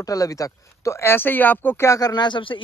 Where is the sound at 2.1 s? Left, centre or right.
Left.